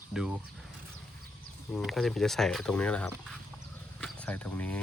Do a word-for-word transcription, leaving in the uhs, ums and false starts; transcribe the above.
ดู อืมก็จะมีจะใส่ตรงนี้แหละครับ ใส่ตรงนี้